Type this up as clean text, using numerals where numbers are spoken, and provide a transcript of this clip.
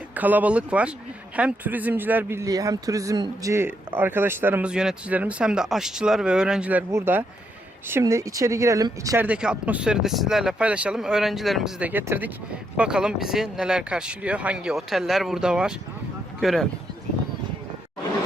Kalabalık var. Hem Turizmciler Birliği hem turizmci arkadaşlarımız, yöneticilerimiz hem de aşçılar ve öğrenciler burada. Şimdi içeri girelim. İçerideki atmosferi de sizlerle paylaşalım. Öğrencilerimizi de getirdik. Bakalım bizi neler karşılıyor. Hangi oteller burada var. Görelim.